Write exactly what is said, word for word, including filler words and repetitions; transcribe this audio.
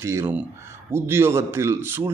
தீரும். உத்தியோகத்தில் சூழ்.